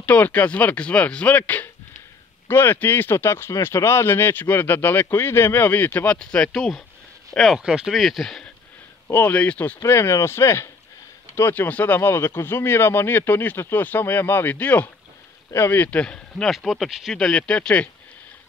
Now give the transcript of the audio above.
Motorka, zvrk, zvrk, zvrk. Gore ti je isto tako smo nešto radili, neću gore da daleko idem. Evo vidite, vatrica je tu. Evo, kao što vidite, ovdje je isto spremljeno sve. To ćemo sada malo da konzumiramo, nije to ništa, to je samo jedan mali dio. Evo vidite, naš potočić i dalje teče.